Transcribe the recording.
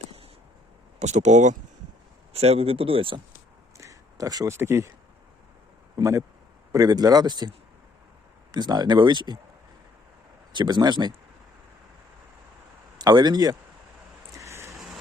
Поступово все відбудується. Так що ось такий у мене привід для радості. Не знаю, невеличкий чи безмежний. Але він є.